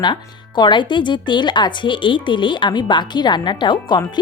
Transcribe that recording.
না, কড়াইতে যে তেল আছে এই তেলেই আমি বাকি রান্নাটাও কমপ্লিট।